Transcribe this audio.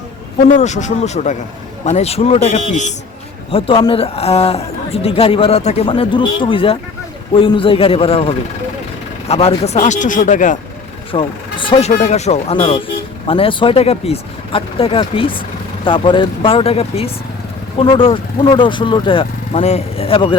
1500-1600 টাকা, মানে 16 টাকা পিস। হয়তো আপনার যদি গাড়ি ভাড়া থাকে, মানে দূরত্ব বুঝা ওই অনুযায়ী গাড়ি ভাড়া হবে। আবার হইতেছে 800 টাকা সহ, 600 টাকা সহ আনারস, মানে 6 টাকা পিস, 8 টাকা পিস, তারপরে 12 টাকা পিস, 15-16 টাকা, মানে এবার।